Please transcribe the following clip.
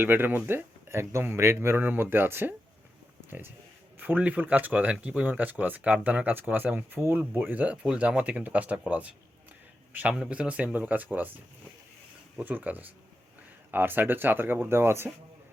ভেলভেটের মধ্যে একদম রেড মেরুনের মধ্যে আছে। এই যে ফুললি ফুল কাজ করা, দেখেন কি পরিমাণ কাজ করা আছে, কাঠদানার কাজ করা আছে এবং ফুল জামাতে কিন্তু কাজটা করা আছে, সামনে পিছনে সেমভাবে কাজ করা আছে, প্রচুর কাজ আছে। আর সাইডে হচ্ছে হাতের কাপড় দেওয়া আছে।